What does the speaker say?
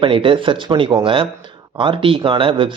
பண்ணிவிட்டு சர்ச் பண்ணிக்கோங்க. ஆர்டிக்கான.